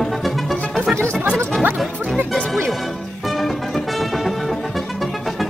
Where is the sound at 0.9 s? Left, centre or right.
Right.